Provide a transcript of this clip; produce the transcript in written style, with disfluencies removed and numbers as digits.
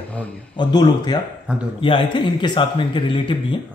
हो गया। और दो लोग थे आप? हाँ, दो लोग। ये आए थे, इनके साथ में इनके रिलेटिव भी हैं।